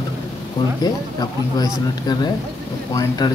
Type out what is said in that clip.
खोल के कपलिंग को आइसोलेट कर रहे हैं। तो पॉइंटर।